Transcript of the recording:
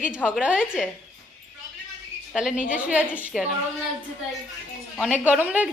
কি ঝগড়া হয়েছে? তাহলে নিজে শুয়ে আছিস কেন? গরম লাগছে তাই। অনেক গরম লাগছে।